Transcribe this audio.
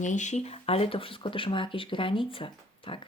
Mniejsi, ale to wszystko też ma jakieś granice, tak?